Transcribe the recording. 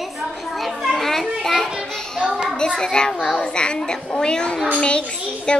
This is a plant that this is a rose, and the oil makes the